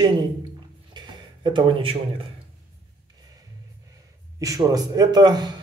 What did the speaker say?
Этого ничего нет. Еще раз, это